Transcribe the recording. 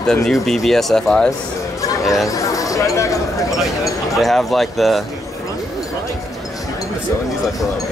The new BBSFIs. Yeah. They have like the. Selling these like for like.